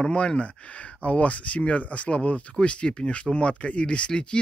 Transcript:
Нормально, а у вас семья ослабла до такой степени, что матка или слетит.